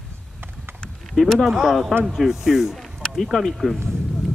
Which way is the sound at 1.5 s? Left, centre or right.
Centre.